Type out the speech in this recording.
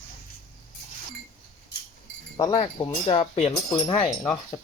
ตอนแรกผมจะเปลี่ยนลูกปืนให้เนาะจะ